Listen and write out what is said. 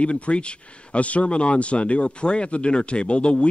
Even preach a sermon on Sunday or pray at the dinner table. The